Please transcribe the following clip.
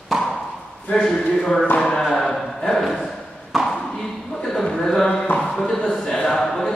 Fisher or in Evans, you look at the rhythm, look at the setup, look at